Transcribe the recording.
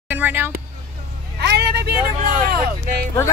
Right now? Hey, let me be in the vlog. We're